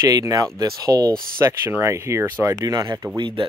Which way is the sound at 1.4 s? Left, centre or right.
Right.